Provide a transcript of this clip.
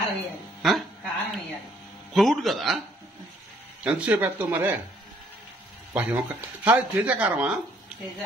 Crowd కదా, ఎంతసేపు వేస్తావు మరే? తేజకారమా?